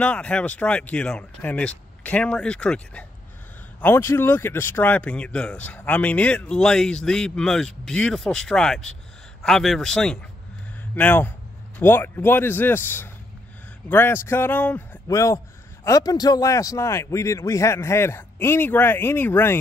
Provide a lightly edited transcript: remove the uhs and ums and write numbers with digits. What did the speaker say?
Not have a stripe kit on it, and this camera is crooked. I want you to look at the striping it does. I mean, it lays the most beautiful stripes I've ever seen. Now, what is this grass cut on? Well, up until last night, we hadn't had any rain.